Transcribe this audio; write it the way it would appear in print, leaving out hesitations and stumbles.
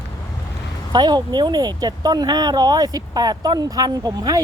ไซส์6นิ้วนี่7ต้น500 18ต้นพันผมให้